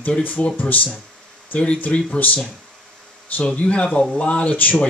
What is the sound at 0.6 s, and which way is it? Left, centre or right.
Speech, left.